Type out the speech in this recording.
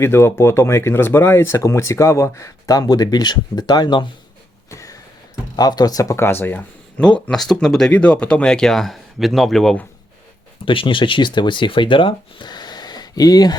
Відео по тому, як він розбирається, кому цікаво, там буде більш детально. Автор це показує. Ну, наступне буде відео по тому, як я відновлював, точніше чистив оці фейдера. І